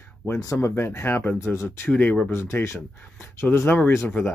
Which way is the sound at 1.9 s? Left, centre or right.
Left.